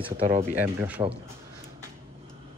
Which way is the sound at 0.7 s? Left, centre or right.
Centre.